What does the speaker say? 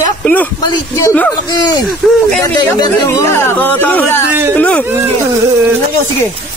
Ano? Maliit yan, malaki. Berde, berde. Ano? Tingnan nyo, sige.